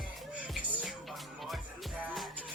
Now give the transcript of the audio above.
'Cause you are more than that.